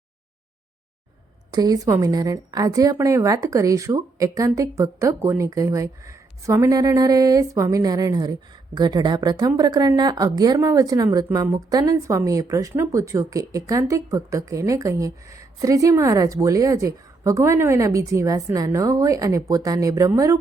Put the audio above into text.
જય સ્વામિનારાયણ. આજે આપણે વાત કરીશું એકાંતિક ભક્ત કોને કહેવાય. સ્વામિનારાયણ હરે, સ્વામિનારાયણ હરે. ગઢડા પ્રથમ પ્રકરણના 11મા વચનામૃતમાં મુક્તાનંદ સ્વામીએ પ્રશ્ન પૂછ્યો કે એકાંતિક ભક્ત કેને કહીએ? શ્રીજી મહારાજ બોલ્યા છે, ભગવાન વિના બીજી વાસના ન હોય અને પોતાને બ્રહ્મરૂપ.